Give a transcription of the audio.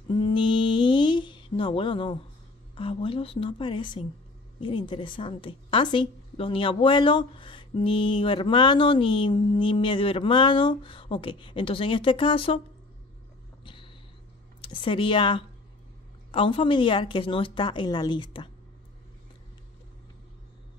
Ni... No, abuelo no. Abuelos no aparecen. Mira, interesante. Ah, sí. Ni abuelo, ni hermano, ni medio hermano. Ok, entonces en este caso sería a un familiar que no está en la lista.